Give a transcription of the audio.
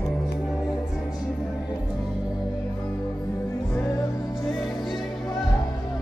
If this ever-changing world.